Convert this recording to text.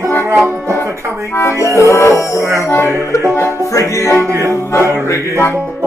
Rum for coming in the brandy, frigging in the rigging.